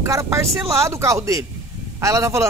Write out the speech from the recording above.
O cara parcelado o carro dele. Aí ela tá falando,